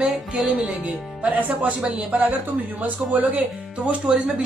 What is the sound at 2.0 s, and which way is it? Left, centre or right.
A man's voice, right.